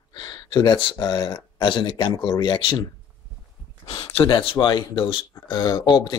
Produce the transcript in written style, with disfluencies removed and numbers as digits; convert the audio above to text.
So that's as in a chemical reaction. So that's why those orbiting